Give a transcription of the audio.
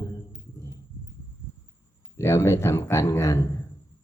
แล้วไม่ทำการงาน